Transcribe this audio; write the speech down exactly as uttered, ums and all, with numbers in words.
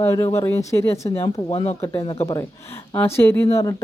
അവർ പറയും, ശരി അച്ഛൻ, ഞാൻ പോവാൻ നോക്കട്ടെ എന്നൊക്കെ പറയും. ആ ശരി എന്ന് പറഞ്ഞിട്ട്.